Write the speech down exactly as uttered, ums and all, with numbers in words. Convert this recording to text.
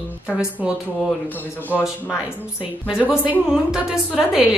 Talvez com outro olho, talvez eu goste mais, não sei. Mas eu gostei muito da textura dele.